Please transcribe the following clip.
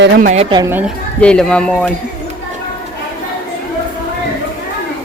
રમાય અટાણમાં જઈ લે મામોન.